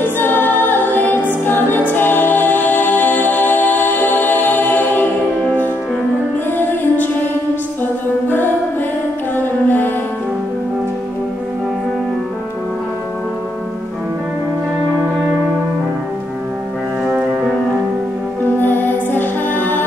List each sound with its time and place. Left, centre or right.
0.0 s music: left
17.0 s music: centre
18.6 s music: left